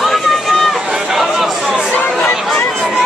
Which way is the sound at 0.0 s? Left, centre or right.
Centre.